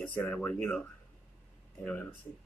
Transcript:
Say that word, you know. Anyway, let's see.